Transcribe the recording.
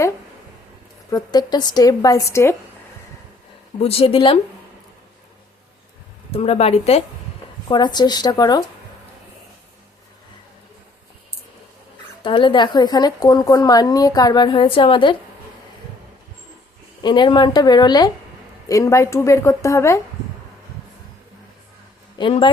প্রত্যেকটা step by step বুঝিয়ে দিলাম, তোমরা বাড়িতে করার চেষ্টা করো। তাহলে দেখো, এখানে কোন কোন মান নিয়ে কারবার হয়েছে আমাদের। এন এর মানটা বেরোলে N by two বের করতে হবে। N by